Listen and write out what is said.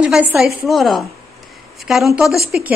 Onde vai sair flor, ó. Ficaram todas pequenas.